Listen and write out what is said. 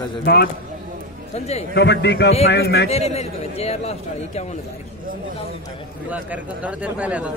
बाद कबड्डी का final match. थोड़ी देर पहले।